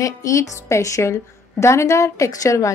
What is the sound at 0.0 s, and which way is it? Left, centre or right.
A woman's voice, left.